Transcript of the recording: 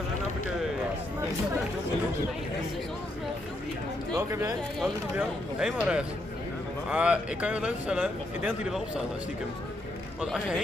Hoppakee. Welke heb jij? Welke heb jou? Helemaal rechts. Ah, ik kan je wat leuk vertellen. Ik denk dat hij er wel op staat, stiekem. Want als je